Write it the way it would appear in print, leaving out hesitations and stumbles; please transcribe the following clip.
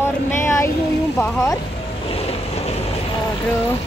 और मैं आई हुई हूँ बाहर और।